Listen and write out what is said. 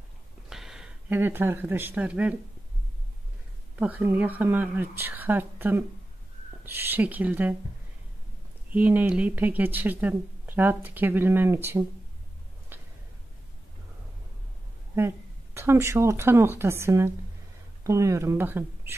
Evet arkadaşlar, ben bakın yakamı çıkarttım. Şu şekilde iğneyle ipe geçirdim rahat dikebilmem için. Ve tam şu orta noktasını buluyorum. Bakın.